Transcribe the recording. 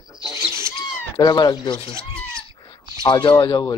चलो मैं रख दो उसे। आ जाओ आ जाओ बोल।